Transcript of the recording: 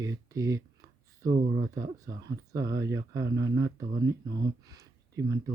Iccete soḷasasahassā yakkhā nānattavaṇṇino, iddhimanto